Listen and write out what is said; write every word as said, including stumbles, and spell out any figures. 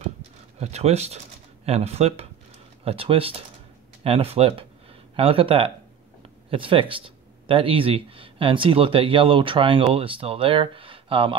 A twist and a flip, a twist and a flip. And look at that. It's fixed. That easy. And see, look, that yellow triangle is still there. Um,